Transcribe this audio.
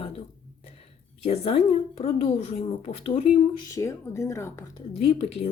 В'язання продовжуємо, повторюємо ще один рапорт. Дві петлі.